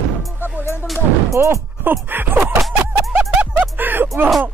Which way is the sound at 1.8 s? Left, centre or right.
Right.